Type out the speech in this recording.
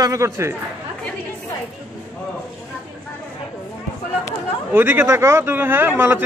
আমি করছি, ওইদিকে তাকাও তুমি। হ্যাঁ, মালা।